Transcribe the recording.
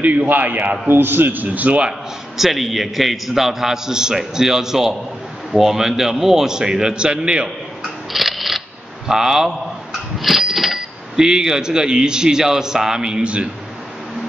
氯化亚钴试纸之外，这里也可以知道它是水，这叫做我们的墨水的蒸馏。好，第一个这个仪器叫做啥名字？